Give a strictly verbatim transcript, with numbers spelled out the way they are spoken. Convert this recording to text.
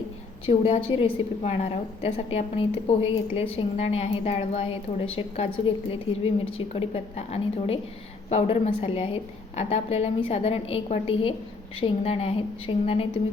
चिवड्याची recipe पाहणार आहोत. त्यासाठी आपण इथे पोहे घेतले, शेंगदाणे आहे, डाळवं आहे, थोडेसे काजू घेतलेत, हिरवी मिरची, कढीपत्ता आणि थोडे पावडर मसाले आहेत. आता आपल्याला मी साधारण एक वाटी हे शेंगदाणे आहेत. शेंगदाणे तुम्ही.